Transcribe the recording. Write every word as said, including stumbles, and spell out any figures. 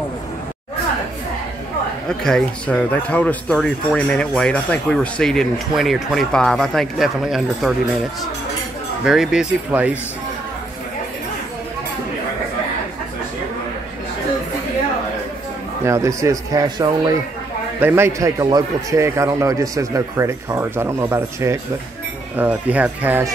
Okay, so they told us thirty or forty minute wait. I think we were seated in twenty or twenty-five. I think definitely under thirty minutes. Very busy place. Now this is cash only. They may take a local check. I don't know. It just says no credit cards. I don't know about a check, but, uh, if you have cash,